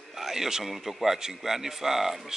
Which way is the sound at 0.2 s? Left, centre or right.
Centre.